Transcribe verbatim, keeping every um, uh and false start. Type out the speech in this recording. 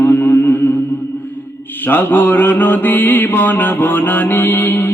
সাগর নদী বন বনানী।